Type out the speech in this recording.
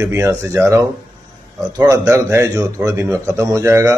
अभी यहाँ से जा रहा हूँ। थोड़ा दर्द है जो थोड़े दिन में ख़त्म हो जाएगा।